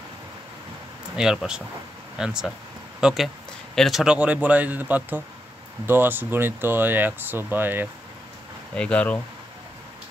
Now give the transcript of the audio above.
11% answer. ওকে, এটা ছোট করে বলা যেতে পারত, 10 গুণিত 100 বাই 11।